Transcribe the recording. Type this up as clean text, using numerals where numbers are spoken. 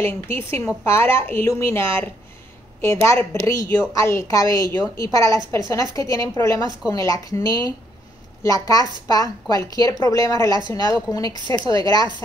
Excelentísimo para iluminar, dar brillo al cabello y para las personas que tienen problemas con el acné, la caspa, cualquier problema relacionado con un exceso de grasa.